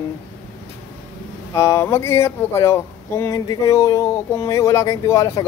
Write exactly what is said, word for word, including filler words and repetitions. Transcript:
Uh, mag-ingat po kayo. Kung hindi kayo, kung may wala kayong tiwala sa